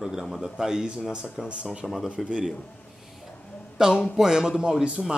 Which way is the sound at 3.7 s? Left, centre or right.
Centre.